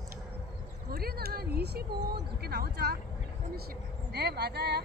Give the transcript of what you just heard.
거리는 한 25 넘게 나오죠? 30. 네, 맞아요.